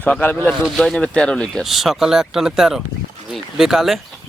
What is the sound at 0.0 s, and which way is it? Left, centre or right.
Speech, centre.